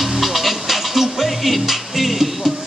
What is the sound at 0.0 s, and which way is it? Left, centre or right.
Music, centre.